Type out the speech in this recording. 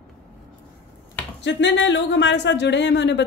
जितने नए लोग हमारे साथ जुड़े हैं मैं उन्हें।